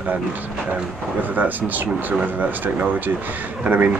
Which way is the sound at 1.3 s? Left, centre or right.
Right.